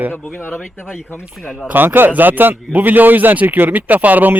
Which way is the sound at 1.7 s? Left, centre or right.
Right.